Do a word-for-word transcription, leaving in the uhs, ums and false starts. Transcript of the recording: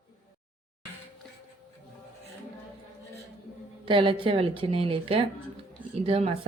തിളച്ച വെളിച്ചെണ്ണയിലേക്ക് ഇത് മസാല.